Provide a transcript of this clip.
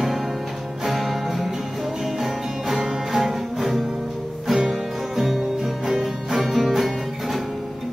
(no speech)